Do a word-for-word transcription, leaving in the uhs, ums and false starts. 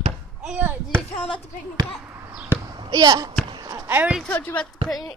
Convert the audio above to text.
Hey, uh, did you tell him about the pregnant cat? Yeah, I already told you about the pregnant.